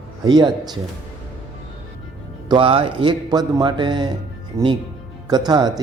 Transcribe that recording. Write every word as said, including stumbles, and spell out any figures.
હયાત છે. તો આ એક પદ માટેની કથા હતી.